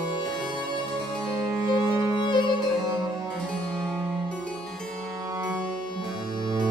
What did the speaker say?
(no speech)